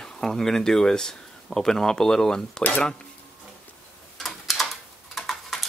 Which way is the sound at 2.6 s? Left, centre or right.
Left.